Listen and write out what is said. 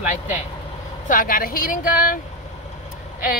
Like that. So I got a heating gun.